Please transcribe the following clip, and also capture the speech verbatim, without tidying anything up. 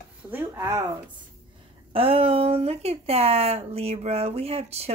Flew out. Oh, look at that, Libra. We have children.